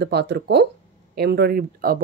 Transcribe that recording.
பார்த்துருக்கோம். எம்ப்ராய்டரி.